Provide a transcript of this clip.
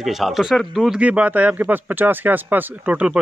के हिसाब से। तो सर दूध की बात है, आपके पास 50 के आसपास टोटल।